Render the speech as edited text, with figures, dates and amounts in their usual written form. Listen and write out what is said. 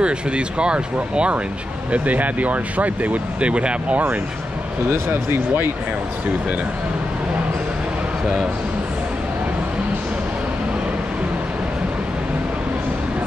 For these cars were orange. If they had the orange stripe, they would have orange. So this has the white houndstooth in it. So.